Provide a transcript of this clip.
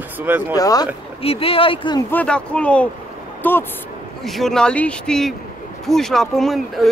Mulțumesc mult! Da? Ideea e când văd acolo toți jurnaliștii puși la pământ.